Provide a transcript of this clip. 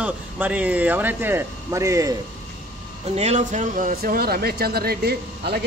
మరి ఎవరైతే మరి నీలం సింహ రమేష్ చంద్ర రెడ్డి, అలాగే.